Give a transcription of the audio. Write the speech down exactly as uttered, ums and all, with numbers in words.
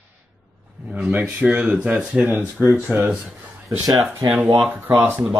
You want to make sure that that's hidden in its groove because the shaft can walk across in the bottom.